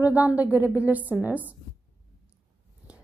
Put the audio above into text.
Buradan da görebilirsiniz.